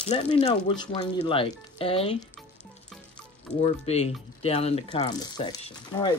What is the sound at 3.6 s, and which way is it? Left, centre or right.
Speech, left.